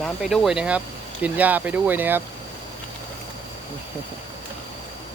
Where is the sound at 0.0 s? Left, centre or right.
Centre.